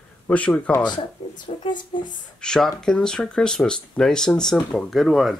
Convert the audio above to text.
What should we call it? Shopkins for Christmas. Shopkins for Christmas. Nice and simple. Good one.